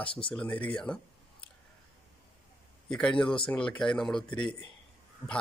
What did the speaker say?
ആശംസകൾ നേരുകയാണ്. ഈ കഴിഞ്ഞ ദിവസങ്ങളിലൊക്കെയായി നമ്മൾ ഒത്തിരി